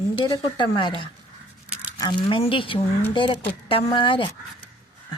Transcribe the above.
സുന്ദര കുട്ടന്മാരാ, അമ്മന്റെ സുന്ദര കുട്ടന്മാരാ.